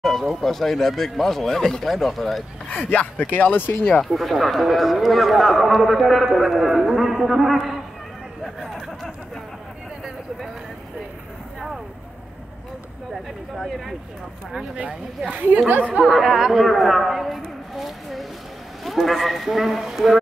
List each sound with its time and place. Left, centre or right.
0.0 s a man's voice: centre
2.7 s speech: left
4.0 s a man's voice: centre
13.1 s a sound: centre
14.8 s speech: right
15.9 s chatter: centre
18.9 s a man's voice: centre